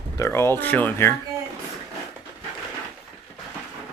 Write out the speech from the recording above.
They're all chilling here.